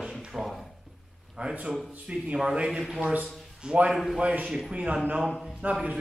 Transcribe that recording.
She trod. All right, so speaking of Our Lady, of course, why is she a queen unknown? Not because we